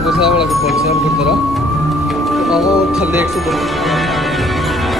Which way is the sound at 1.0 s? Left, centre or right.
Centre.